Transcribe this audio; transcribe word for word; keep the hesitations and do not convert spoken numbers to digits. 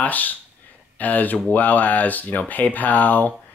as well as, you know, PayPal.